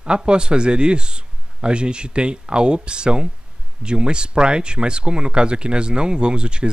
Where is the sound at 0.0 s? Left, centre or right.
Right.